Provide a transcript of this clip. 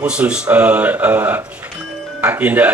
Khusus agenda.